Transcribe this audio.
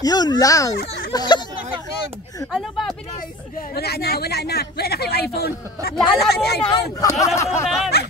Yun lang. Ano ba, bilis? Wala na, wala na. Wala na kayo iPhone. Lalamunan! Lalamunan!